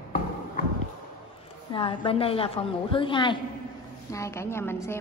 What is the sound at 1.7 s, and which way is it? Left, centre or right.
A woman's voice, centre.